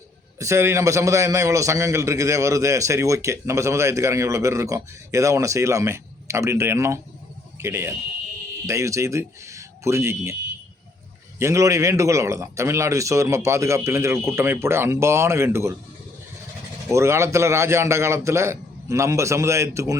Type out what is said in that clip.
சரி, நம்ம சமுதாயம் தான் இவ்வளோ சங்கங்கள் இருக்குதே, வருதே, சரி ஓகே, நம்ம சமுதாயத்துக்காரங்க இவ்வளோ பேர் இருக்கோம், ஏதாவது ஒன்று செய்யலாமே அப்படின்ற எண்ணம் கிடையாது. தயவு செய்து புரிஞ்சிக்கிங்க. எங்களுடைய வேண்டுகோள் அவ்வளோதான். தமிழ்நாடு விஸ்வகர்ம பாதுகாப்பு இளைஞர்கள் கூட்டமைப்போட அன்பான வேண்டுகோள். ஒரு காலத்தில் ராஜா ஆண்ட காலத்தில் நம்ம சமுதாயத்துக்கு.